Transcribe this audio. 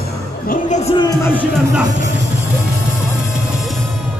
큰 박수를 맞으시랍니다.